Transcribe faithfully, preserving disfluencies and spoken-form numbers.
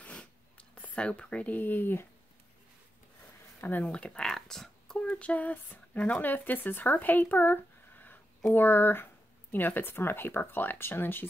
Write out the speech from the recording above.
So pretty. And then look at that. Gorgeous. And I don't know if this is her paper or, you know, if it's from a paper collection and she's